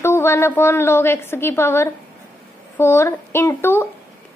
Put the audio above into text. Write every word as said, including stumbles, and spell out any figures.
Two one upon log x की power four into.